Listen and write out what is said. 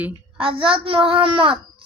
Hazrat Muhammad.